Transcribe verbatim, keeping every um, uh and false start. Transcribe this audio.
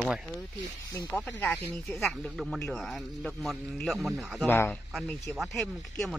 Đúng rồi. Ừ, thì mình có phân gà thì mình sẽ giảm được được một lửa được một lượng một nửa rồi. Vâng. Còn mình chỉ bón thêm cái kia một.